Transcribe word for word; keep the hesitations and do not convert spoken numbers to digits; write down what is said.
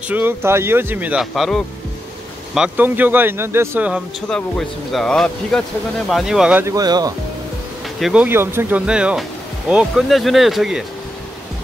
쭉 다 이어집니다. 바로 막동교가 있는 데서 한번 쳐다보고 있습니다. 아, 비가 최근에 많이 와가지고요. 계곡이 엄청 좋네요. 오, 끝내주네요, 저기.